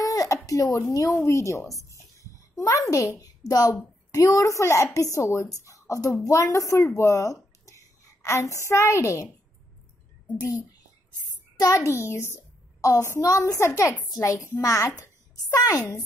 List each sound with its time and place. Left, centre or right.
0.0 s a sound: left
0.5 s speech: left
3.2 s a woman's voice: left
11.7 s a woman's voice: left